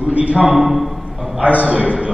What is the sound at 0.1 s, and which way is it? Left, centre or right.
Speech, right.